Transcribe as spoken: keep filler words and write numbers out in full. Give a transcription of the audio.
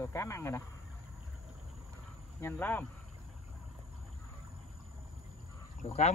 Cá ăn rồi nè. Nhanh lắm. Được cá.